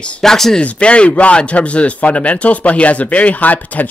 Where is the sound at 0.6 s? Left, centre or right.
Centre.